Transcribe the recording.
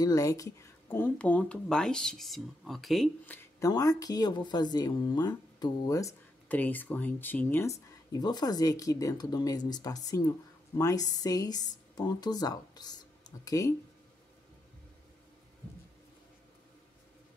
Leque com um ponto baixíssimo, ok? Então, aqui eu vou fazer uma, duas, três correntinhas e vou fazer aqui dentro do mesmo espacinho mais 6 pontos altos, ok?